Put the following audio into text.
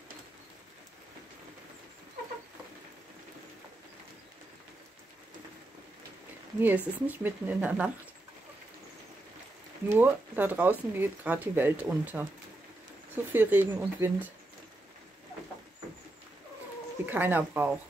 Nee, es ist nicht mitten in der Nacht. Nur da draußen geht gerade die Welt unter. Zu viel Regen und Wind, die keiner braucht.